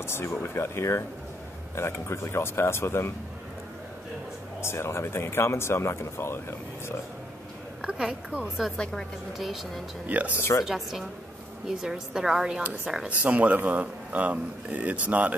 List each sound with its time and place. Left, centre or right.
0.0 s speech: left
4.6 s speech: left
8.0 s speech: centre
8.7 s a woman's voice: centre
9.4 s a woman's voice: centre
10.0 s speech: right
10.6 s a woman's voice: centre; by 15.3 s right